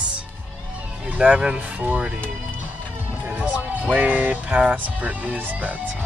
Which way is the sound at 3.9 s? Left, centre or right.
Right.